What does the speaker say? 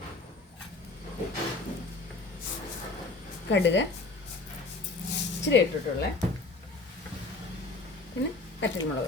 കടുക് ഇച്ചിരി ഇട്ടിട്ടുള്ളത്, പിന്നെ വറ്റൽമുളക്.